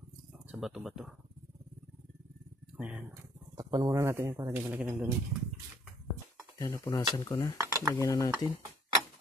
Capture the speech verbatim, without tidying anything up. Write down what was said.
Sa bato-bato. Ayan. Takpan muna natin yan para di malagyan ng dumi. Ayan, napunasan ko na. Lagyan na natin.